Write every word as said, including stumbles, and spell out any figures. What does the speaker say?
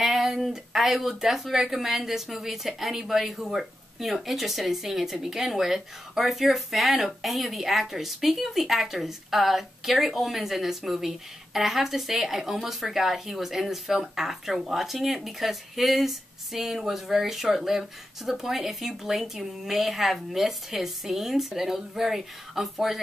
And I will definitely recommend this movie to anybody who were, you know, interested in seeing it to begin with, or if you're a fan of any of the actors. Speaking of the actors, uh, Gary Oldman's in this movie, and I have to say I almost forgot he was in this film after watching it because his scene was very short-lived, to the point if you blinked you may have missed his scenes, and it was very unfortunate.